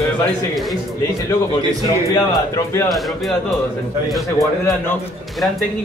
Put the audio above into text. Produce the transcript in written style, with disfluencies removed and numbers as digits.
Me parece que le dicen loco porque trompeaba, trompeaba, trompeaba a todos. Entonces Guardiola no, gran técnico.